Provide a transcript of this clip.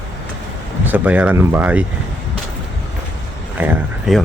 Sa bayaran ng bahay. Kaya, ayun.